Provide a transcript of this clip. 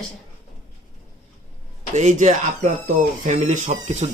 তো এই যে আপনার তো ফ্যামিলির সবকিছু।